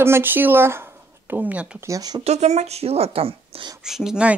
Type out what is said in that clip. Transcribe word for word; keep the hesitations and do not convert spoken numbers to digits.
Замочила. Что у меня тут? Я что-то замочила там. Уж не знаю.